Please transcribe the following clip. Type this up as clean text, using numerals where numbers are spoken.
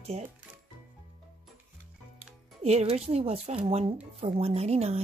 It. It originally was for $1.99.